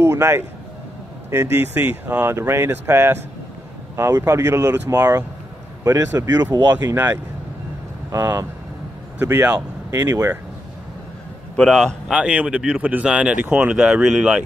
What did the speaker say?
Night in DC. The rain has passed. We'll probably get a little tomorrow, but it's a beautiful walking night to be out anywhere. But I end with the beautiful design at the corner that I really like.